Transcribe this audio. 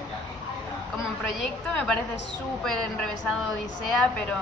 Como un proyecto me parece súper enrevesado Odisea, pero